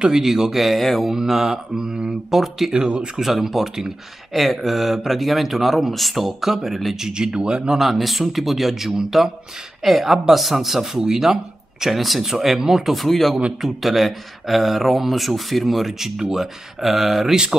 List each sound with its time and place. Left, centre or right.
0.0 s speech: centre
1.1 s mantra: centre
2.3 s speech: centre
2.7 s speech: right
3.2 s mantra: centre
4.3 s speech: centre
7.0 s mantra: centre
7.3 s speech: right
7.8 s speech: centre
11.0 s mantra: centre
11.8 s speech: centre
12.3 s mantra: centre
12.9 s speech: centre